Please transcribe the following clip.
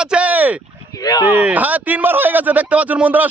আছে। হ্যাঁ, তিনবার হয়ে গেছে, দেখতে পাচ্ছেন বন্ধুরা।